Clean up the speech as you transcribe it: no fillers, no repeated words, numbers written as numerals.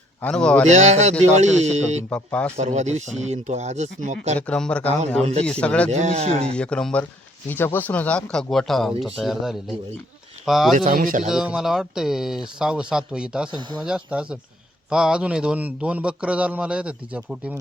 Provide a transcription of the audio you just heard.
अनुभव उद्या आल्यानंतर तेच आपल्याला दिवाळी शिकवतील पप्पा असं नाही, तसं नाही. परवा दिवशी आणि तो आजच मोकार. एक नंबर काम आहे. आम्हाला दोन लक्ष्मी आमची सगळ्यात जुनी दिल्या. शेळी एक नंबर. हिच्यापासूनच अख्खा गोठा आमचा परवा दिवशी तयार झालेला आहे. दिवाळी. उद्या पहा अजूनही तिचं चामुशा लागत. मला वाटतंय सहावं सातवं येत असेल किंवा जास्त असेल. पहा अजूनही दोन दोन बकरं झालं मला येतात तिच्या पोटी.